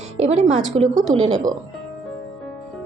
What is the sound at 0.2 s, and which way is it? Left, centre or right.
A woman's voice, right.